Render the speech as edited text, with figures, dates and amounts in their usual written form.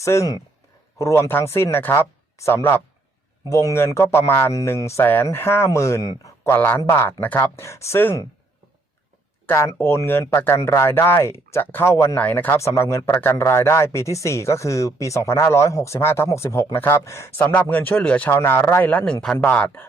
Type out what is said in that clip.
ซึ่ง รวมทั้งสิ้นนะครับสำหรับ วงเงินก็ประมาณ 150,000 กว่าล้านบาทนะครับ ซึ่ง การโอนเงินประกันรายได้จะเข้าวันไหนนะครับสำหรับเงินประกันรายได้ปีที่ 4 ก็คือปี 2565/66 นะครับสำหรับเงินช่วยเหลือชาวนาไร่ละ 1,000 บาท